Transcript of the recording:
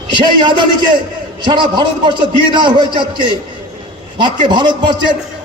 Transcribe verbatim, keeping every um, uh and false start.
সেই আদানিকে সারা ভারতবর্ষ দিয়ে দেওয়া হয়েছে আজকে। আজকে ভারতবর্ষের।